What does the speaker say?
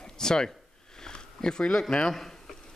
So if we look now,